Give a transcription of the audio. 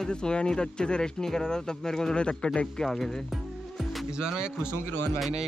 से सोया नहीं था, अच्छे से रेस्ट नहीं करा था, तब मेरे को थोड़े चक्कर टाइप के आ गए थे। इस बार मैं खुश हूँ कि रोहन भाई ने।